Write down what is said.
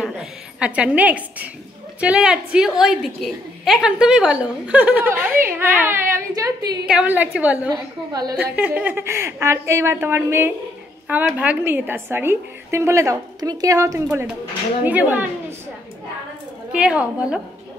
আচ্ছা, নেক্সট চলে যাচ্ছি ওই দিকে। এখন তুমি বলো। হ্যাঁ, আমি জ্যোতি। কেমন লাগছে বলো? খুব ভালো লাগছে। আর এইবার তোমার মেয়ে, আমার ভাগ্নি এটা, সরি, তুমি বলে দাও তুমি কে হও, তুমি বলে দাও, নিজে বলো কে হও বলো।